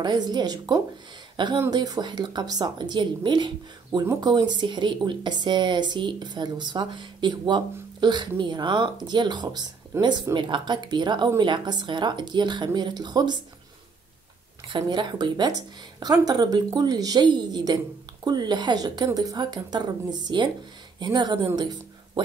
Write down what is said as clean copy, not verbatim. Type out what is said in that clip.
اللي عجبكم. غنضيف واحد القبصه ديال الملح، والمكون السحري والاساسي في هذه الوصفة اللي هو الخميره ديال الخبز، نصف ملعقة كبيرة او ملعقة صغيرة ديال خميره الخبز، خميره حبيبات. غنطرب الكل جيدا، كل حاجة كنضيفها كنطرب مزيان. هنا غادي نضيف.